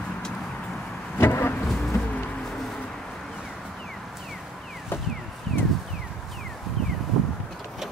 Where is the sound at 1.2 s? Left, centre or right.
Left.